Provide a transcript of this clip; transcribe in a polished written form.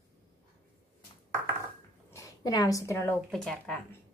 ഇതിനാവശ്യത്തിനുള്ള ഉപ്പ് ചേർക്കാം.